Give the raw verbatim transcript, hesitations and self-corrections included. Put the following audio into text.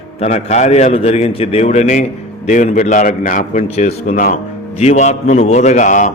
తన కార్యాలు జరిగించే దేవుడని దేవుని బిడ్డలారా జ్ఞాపకం చేసుకుందాం. జీవాత్మను ఊదగా.